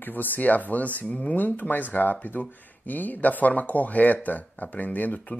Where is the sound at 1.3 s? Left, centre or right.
Left.